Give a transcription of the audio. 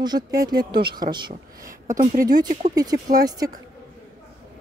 Уже 5 лет тоже хорошо. Потом придете, купите пластик.